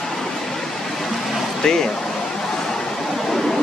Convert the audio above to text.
Stay.